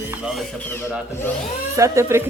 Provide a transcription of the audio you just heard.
Заїбалися прибирати за Це ти.